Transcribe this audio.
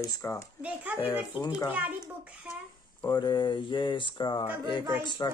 इसका देखा फ़ोन का प्यारी बुक है। और ये इसका एक एक्स्ट्रा।